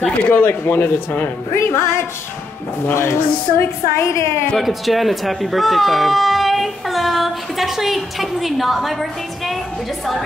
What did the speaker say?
You could go like one at a time. Pretty much. Nice. Oh, I'm so excited. Look, it's Jen. It's happy birthday time. Hi. Hello. It's actually technically not my birthday today. We're just celebrating.